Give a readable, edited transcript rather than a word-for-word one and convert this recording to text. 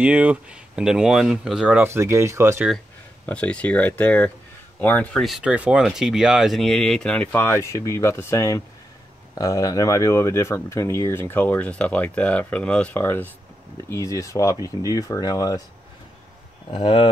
And then one goes right off to the gauge cluster. That's what you see right there. Wiring's pretty straightforward on the TBIs. Any 88 to 95 should be about the same. There might be a little bit different between the years and colors and stuff like that. For the most part, it's the easiest swap you can do for an LS.